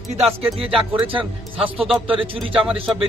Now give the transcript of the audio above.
দাসকে দিয়ে যা করেছেন স্বাস্থ্য দপ্তরে চুরি চামারি সব।